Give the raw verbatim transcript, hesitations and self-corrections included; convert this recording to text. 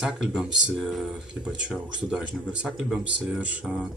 Garsiakalbiams, ypač aukštų dažnių garsiakalbiams, ir.